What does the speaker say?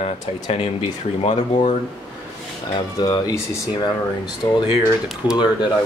Titanium B3 motherboard. I have the ECC memory installed here. The cooler that I